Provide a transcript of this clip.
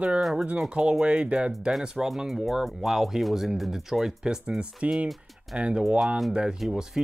Original colorway that Dennis Rodman wore while he was in the Detroit Pistons team, and the one that he was